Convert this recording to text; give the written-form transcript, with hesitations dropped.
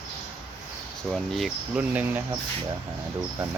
ส่วนอีกรุ่นหนึ่งนะครับ เดี๋ยวหาดูกันนะ